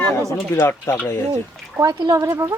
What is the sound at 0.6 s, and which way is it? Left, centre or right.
Speech, left.